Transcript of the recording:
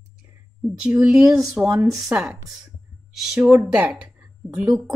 Julius von Sachs showed that glucose